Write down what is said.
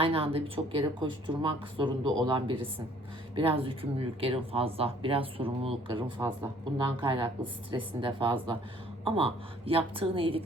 Aynı anda birçok yere koşturmak zorunda olan birisin. Biraz yükümlülüklerin fazla, biraz sorumlulukların fazla. Bundan kaynaklı stresin de fazla. Ama yaptığın iyilik.